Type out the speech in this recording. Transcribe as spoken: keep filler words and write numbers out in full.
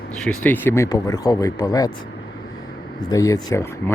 Шести-сімиповерховий палац, здається,